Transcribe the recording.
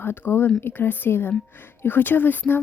Загадковим і красивим. І хоча весна.